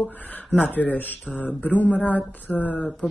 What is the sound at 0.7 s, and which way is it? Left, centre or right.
Speech, left.